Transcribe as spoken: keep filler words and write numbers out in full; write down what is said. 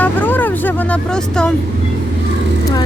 Аврора вже вона просто.